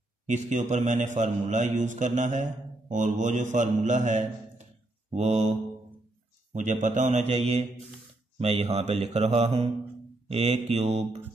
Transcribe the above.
इसके ऊपर मैंने फार्मूला यूज़ करना है और वो जो फार्मूला है वो मुझे पता होना चाहिए। मैं यहाँ पे लिख रहा हूँ a cube।